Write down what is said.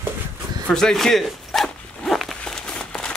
First aid kit.